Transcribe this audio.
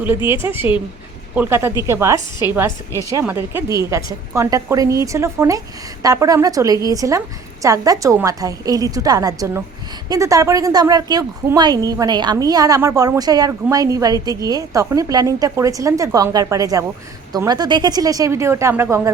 তুলে দিয়েছে, সেই কলকাতার দিকে বাস, সেই বাস এসে আমাদেরকে দিয়ে গেছে। কন্ট্যাক্ট করে নিয়েছিল ফোনে। তারপরে আমরা চলে গিয়েছিলাম চাকদা চৌমাথায় এই লিচুটা আনার জন্য। কিন্তু তারপরে কিন্তু আমরা আর কেউ ঘুমাইনি, মানে আমি আর আমার বড়মশাই আর ঘুমাইনি বাড়িতে গিয়ে। তখনই প্ল্যানিংটা করেছিলাম যে গঙ্গার পাড়ে যাব। তোমরা তো দেখেছিলে সেই ভিডিওটা, আমরা গঙ্গার।